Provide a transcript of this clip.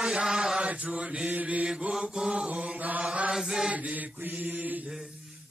Yacu ntibigukungahaze bikwiye.